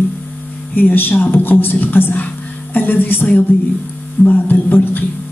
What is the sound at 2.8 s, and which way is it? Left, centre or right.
Music, left.